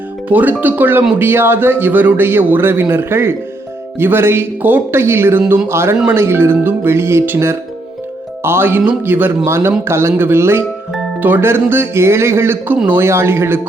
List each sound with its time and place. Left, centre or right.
0.3 s a man's voice: right
12.7 s a man's voice: centre
13.0 s speech: right